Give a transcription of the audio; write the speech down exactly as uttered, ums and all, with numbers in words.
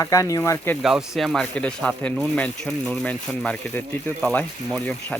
Dhaka new market Gausia মার্কেটের সাথে নূর mansion, নূর mansion মার্কেটের তৃতীয় তলায় মরিয়ম শাড়ি।